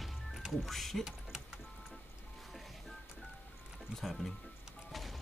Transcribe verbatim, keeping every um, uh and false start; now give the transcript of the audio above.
Oh shit. What's happening?